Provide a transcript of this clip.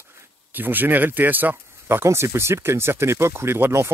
qui vont générer le TSA. Par contre, c'est possible qu'à une certaine époque où les droits de l'enfant